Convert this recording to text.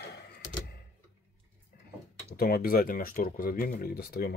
Потом обязательно шторку задвинули и достаем.